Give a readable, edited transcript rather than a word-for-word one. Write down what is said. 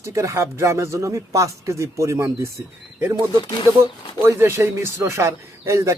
প্লাস্টিকের হাফ ড্রামের জন্য আমি 5 কেজি পরিমাণ দিচ্ছি। এর মধ্যে কি দেবো? ওই যে সেই মিশ্র সার, এই যে।